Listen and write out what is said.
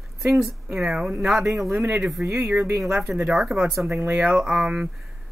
Things, you know, not being illuminated for you. You're being left in the dark about something, Leo.